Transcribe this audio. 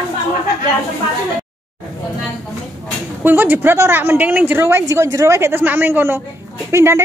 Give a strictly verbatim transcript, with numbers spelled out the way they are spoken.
Kuwi engko jebrot ora, mending ning jero wae, jiko jero wae gek terus mak ning kono. Pindah.